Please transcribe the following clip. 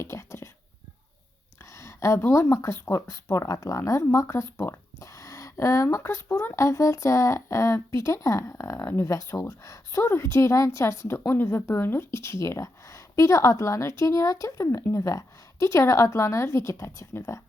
Gətirir. Bunlar makrospor adlanır. Makrospor. Makrosporun əvvəlcə bir dənə nüvəsi olur. Sonra hüceyrənin içərisində o nüvə bölünür iki yerə. Biri adlanır generativ nüvə, digəri adlanır vegetativ nüvə.